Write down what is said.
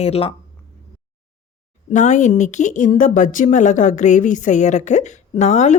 நான் இன்றைக்கி இந்த பஜ்ஜி மிளகா கிரேவி செய்யறதுக்கு 4